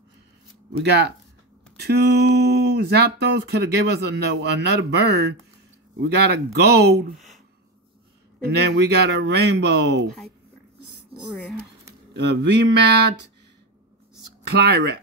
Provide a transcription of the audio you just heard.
We got two Zapdos. Could have gave us another bird. We got a gold. And then we got a rainbow. A VMAT Calyrex.